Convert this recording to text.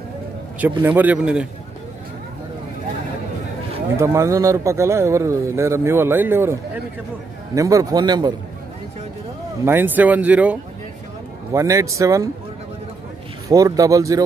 చెప్పు నెంబర్ చెప్పు నీది. ఇంతమంది ఉన్నారు పక్కల, ఎవరు లేరా మీ వాళ్ళ? ఇల్లు ఎవరు? Number, phone number 970187400.